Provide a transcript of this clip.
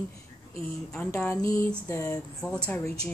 In underneath the Volta region.